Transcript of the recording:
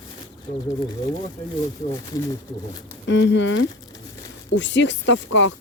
Це вже розвелося його цього колючого. Угу. У всіх ставках.